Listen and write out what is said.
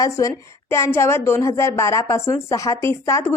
असून त्यांच्यावर 2012 पासून 6 ते 7.